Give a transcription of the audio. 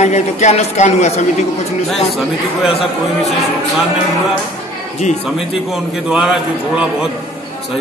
गई तो क्या नुकसान हुआ समिति को? कुछ नुकसान? नहीं, समिति को ऐसा कोई विशेष नुकसान नहीं हुआ है जी। समिति को उनके द्वारा जो थोड़ा बहुत।